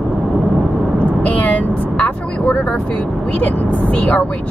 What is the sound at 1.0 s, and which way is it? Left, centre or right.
Vehicle, left.